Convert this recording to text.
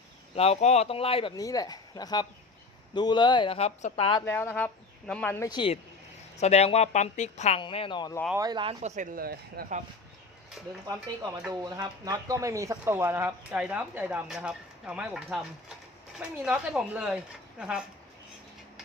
เราก็ต้องไล่แบบนี้แหละนะครับ ดูเลยนะครับสตาร์ทแล้วนะครับ น้ำมันไม่ฉีด แสดงว่าปั๊มติ๊กพังแน่นอน100 ล้านเปอร์เซ็นต์เลยนะครับ ดึงปั๊มติ๊กออกมาดูนะครับน็อตก็ไม่มีสักตัวนะครับ ใจดำใจดำนะครับเอามาให้ผมทำ ไม่มีน็อตให้ผมเลยนะครับ